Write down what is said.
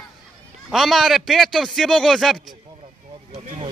Amare, petom si je mogao zabiti.